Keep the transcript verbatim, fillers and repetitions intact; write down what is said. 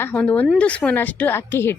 ಒಂದು ಒಂದು ಸ್ಪೂನಷ್ಟು ಅಕ್ಕಿ ಹಿಟ್ಟು.